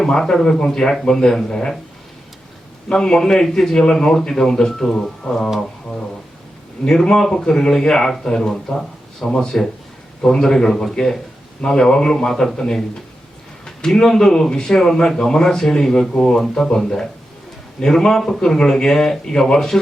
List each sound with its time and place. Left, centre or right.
0.0 s a man's voice: centre
2.9 s a man's voice: centre
5.5 s a sound: centre
6.8 s a man's voice: centre
13.7 s a man's voice: centre